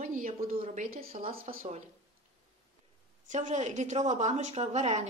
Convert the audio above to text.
Сьогодні я буду робити салат з фасолі. Це вже літрова баночка варених.